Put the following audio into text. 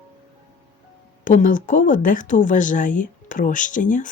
Помилково дехто вважає прощення.